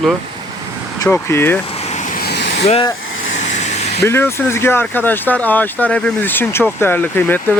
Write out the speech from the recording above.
Çok iyi. Ve biliyorsunuz ki arkadaşlar, ağaçlar hepimiz için çok değerli, kıymetli.